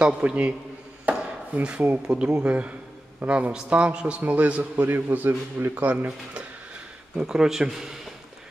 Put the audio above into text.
По ній інфу, по-друге, рано встав, щось малий захворів, возив в лікарню. Ну, коротше.